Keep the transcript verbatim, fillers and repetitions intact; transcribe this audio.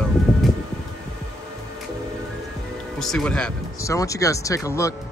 We'll see what happens. So I want you guys to take a look.